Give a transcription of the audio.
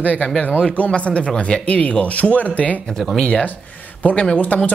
De cambiar de móvil con bastante frecuencia. Y digo suerte, entre comillas, porque me gusta mucho.